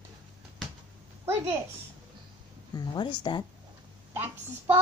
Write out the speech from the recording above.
What is this? What is that? Boxy.